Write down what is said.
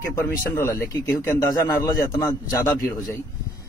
के परमिशन रहा, लेकिन केहू के अंदाजा ना रहा जे इतना ज्यादा भीड़ हो जाई।